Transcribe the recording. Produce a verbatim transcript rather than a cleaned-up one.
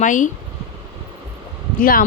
रमाईला.